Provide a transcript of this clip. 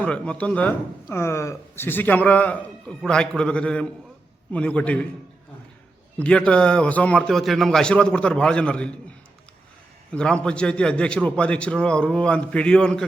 ಮತ್ತೊಂದು CC camera ಕೂಡ ಹಾಕಿ ಕೊಡ್ಬೇಕಂತ ಮನವಿ ಕೊಟ್ಟೀವಿ. ಗೇಟ್ ಹೊಸ ಮಾಡ್ತೇವೆ ಅಂತೇಳಿ ನಮ್ಗೆ ಆಶೀರ್ವಾದ ಕೊಡ್ತಾರೆ ಭಾಳ ಜನರು ಇಲ್ಲಿ. ಗ್ರಾಮ ಪಂಚಾಯತಿ ಅಧ್ಯಕ್ಷರು, ಉಪಾಧ್ಯಕ್ಷರು ಅವರು ಅಂತ PDO ಅನ್ಕ.